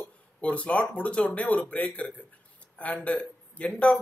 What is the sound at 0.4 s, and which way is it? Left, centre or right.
Speech, left.